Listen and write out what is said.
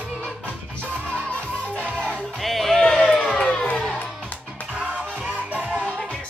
Hey.